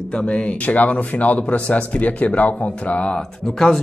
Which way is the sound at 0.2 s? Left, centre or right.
Left.